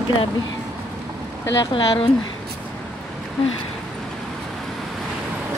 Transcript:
Grabe. Talaklaron.